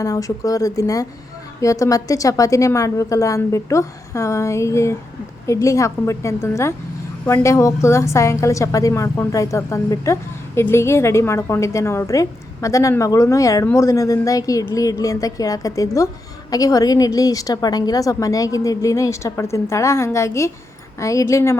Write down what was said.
ನಾವು ಶುಕ್ರವಾರದ ದಿನ. ಇವತ್ತು ಮತ್ತೆ ಚಪಾತಿನೇ ಮಾಡಬೇಕಲ್ಲ ಅಂದ್ಬಿಟ್ಟು ಈಗ ಇಡ್ಲಿಗೆ ಹಾಕೊಂಡ್ಬಿಟ್ಟೆ ಅಂತಂದ್ರೆ ಒನ್ ಡೇ ಹೋಗ್ತದೆ, ಸಾಯಂಕಾಲ ಚಪಾತಿ ಮಾಡ್ಕೊಂಡ್ರಾಯ್ತು ಅಂತಂದ್ಬಿಟ್ಟು ಇಡ್ಲಿಗೆ ರೆಡಿ ಮಾಡ್ಕೊಂಡಿದ್ದೆ ನೋಡಿರಿ. ಮತ್ತು ನನ್ನ ಮಗಳೂ 2-3 ದಿನದಿಂದ ಆಕೆ ಇಡ್ಲಿ ಇಡ್ಲಿ ಅಂತ ಕೇಳಾಕತ್ತಿದ್ಲು. ಆಕೆ ಹೊರಗಿನ ಇಡ್ಲಿ ಇಷ್ಟಪಡೋಂಗಿಲ್ಲ, ಸ್ವಲ್ಪ ಮನ್ಯಾಗಿಂದ ಇಡ್ಲಿನೇ ಇಷ್ಟಪಟ್ಟು ತಿಂತಾಳೆ. ಹಾಗಾಗಿ ಇಡ್ಲಿನೇ.